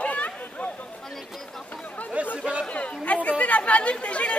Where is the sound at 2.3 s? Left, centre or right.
Right.